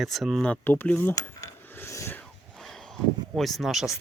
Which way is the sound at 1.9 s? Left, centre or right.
Left.